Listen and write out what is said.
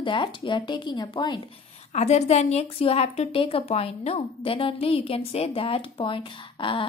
That you are taking a point. Other than x, you have to take a point, no? Then only you can say that point.